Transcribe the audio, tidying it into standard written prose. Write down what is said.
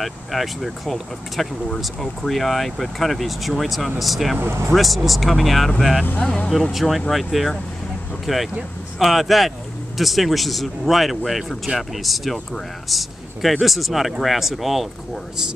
Actually, they're called, technical word is ochreae, but kind of these joints on the stem with bristles coming out of that little joint right there. Okay, that distinguishes it right away from Japanese stilt grass. Okay, this is not a grass at all, of course.